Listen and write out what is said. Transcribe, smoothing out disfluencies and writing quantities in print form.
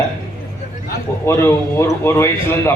ஒரு ஒரு ஒரு வயசுலேருந்து.